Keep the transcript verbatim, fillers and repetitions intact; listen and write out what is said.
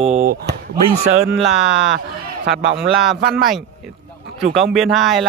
Bình Sơn là phát bóng là Văn Mạnh, chủ công biên hai là.